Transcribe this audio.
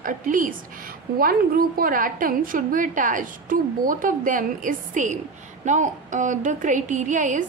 At least one group or atom should be attached to both of them is same. Now the criteria is